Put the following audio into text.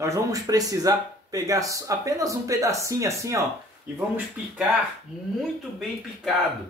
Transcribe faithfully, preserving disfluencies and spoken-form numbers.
Nós vamos precisar pegar apenas um pedacinho assim, ó, e vamos picar muito bem picado.